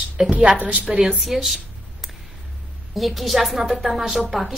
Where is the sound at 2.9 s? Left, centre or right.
Centre.